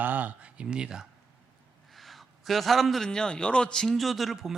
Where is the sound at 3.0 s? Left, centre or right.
Centre.